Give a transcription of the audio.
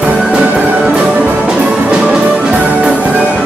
(no speech)